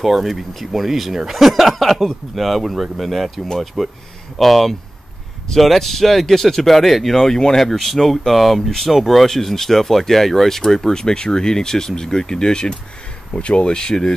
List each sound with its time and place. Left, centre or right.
0.0 s speech: centre